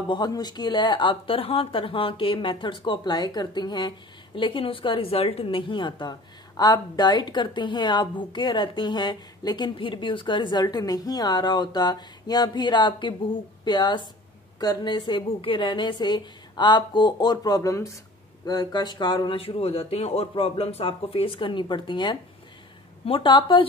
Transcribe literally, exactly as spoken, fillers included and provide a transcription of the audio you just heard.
बहुत मुश्किल है। आप तरह तरह के मेथड्स को अप्लाई करते हैं लेकिन उसका रिजल्ट नहीं आता। आप डाइट करते हैं, आप भूखे रहते हैं लेकिन फिर भी उसका रिजल्ट नहीं आ रहा होता, या फिर आपके भूख प्यास करने से, भूखे रहने से आपको और प्रॉब्लम्स का शिकार होना शुरू हो जाते हैं और प्रॉब्लम्स आपको फेस करनी पड़ती हैं। मोटापा।